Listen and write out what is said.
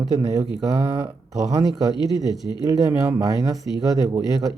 잘못됐네. 여기가 더하니까 1이 되지. 1 되면 마이너스 2가 되고 얘가.